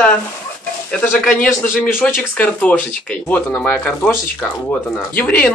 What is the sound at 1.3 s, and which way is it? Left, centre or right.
A man's voice, centre.